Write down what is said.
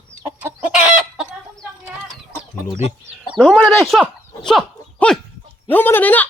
Lodi. Nahuman na day. So. So. Hoy. Nahuman na day na.